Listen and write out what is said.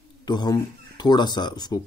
तो हम थोड़ा सा उसको।